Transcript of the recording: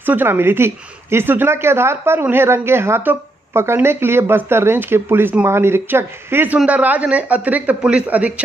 सूचना मिली थी। इस सूचना के आधार पर उन्हें रंगे हाथों पकड़ने के लिए बस्तर रेंज के पुलिस महानिरीक्षक पी सुंदरराज ने अतिरिक्त पुलिस अधीक्षक।